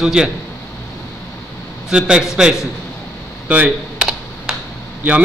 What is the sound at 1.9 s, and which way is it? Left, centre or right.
Speech, centre.